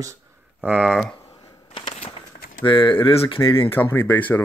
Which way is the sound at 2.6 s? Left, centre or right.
Left.